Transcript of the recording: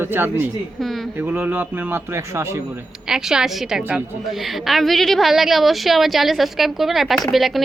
চাঁদনি, এগুলো হলো আপনার মাত্র 180 করে। 180 টাকা। আর ভিডিওটি ভালো লাগলে অবশ্যই আমার চ্যানেল সাবস্ক্রাইব করবেন আর পাশে বেল আইকনে।